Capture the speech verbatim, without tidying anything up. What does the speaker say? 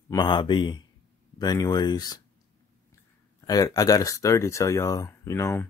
Mojave. But anyways, I got, I got a story to tell y'all, you know.